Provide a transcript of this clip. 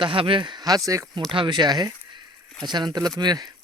तर हा म्हणजे हाच एक मोठा विषय आहे. त्याच्यानंतरला तुम्ही.